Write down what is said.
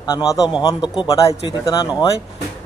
ᱟᱨ ᱱᱚᱣᱟ ᱫᱚ ᱢᱳᱦᱚᱱ ᱫᱚᱠᱚ ᱵᱟᱰᱟᱭ ᱦᱚᱪᱚᱭᱮᱫᱮ ᱠᱟᱱᱟ ᱱᱚᱜᱼᱚᱭ᱾